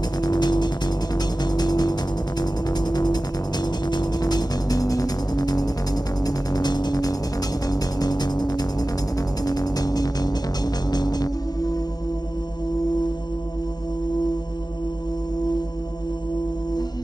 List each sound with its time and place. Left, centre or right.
0.2 s music: left